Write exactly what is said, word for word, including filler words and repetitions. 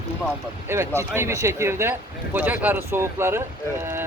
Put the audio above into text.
Anladım. Evet, ciddi bir şekilde koca karı soğukları Evet. e,